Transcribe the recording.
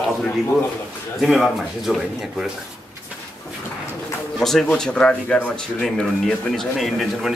अथोरिटीको जिम्मेवार मान्छे जो भयो नि एकपटक कसैको क्षेत्राधिकारमा छिर्ने मेरो नियत पनि छैन, इन्टेन्सन पनि।